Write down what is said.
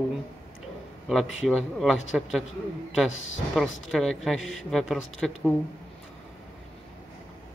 Lepší lehce přes prostředek než ve prostředku.